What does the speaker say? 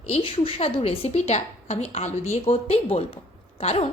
এই সুস্বাদু রেসিপিটা আমি আলু দিয়ে করতেই বলবো, কারণ